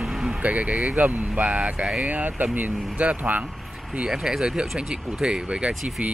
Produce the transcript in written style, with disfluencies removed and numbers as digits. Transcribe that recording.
Cái gầm và cái tầm nhìn rất là thoáng. Thì em sẽ giới thiệu cho anh chị cụ thể với cái chi phí.